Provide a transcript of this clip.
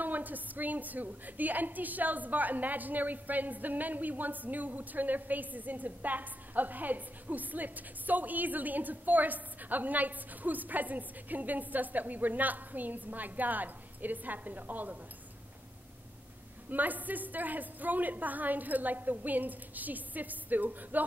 One to scream to, the empty shells of our imaginary friends, the men we once knew who turned their faces into backs of heads, who slipped so easily into forests of nights, whose presence convinced us that we were not queens. My God, it has happened to all of us. My sister has thrown it behind her like the wind she sifts through. The